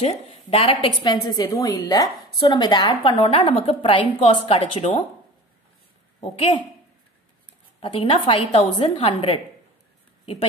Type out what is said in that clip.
Direct expenses எதுவும் இல்லை. So நம்ம இதை ஆட் பண்ணோம்னா நமக்கு பிரைம் காஸ்ட் கிடைச்சிடும். ஓகே, பார்த்தீங்கன்னா 5100. இப்போ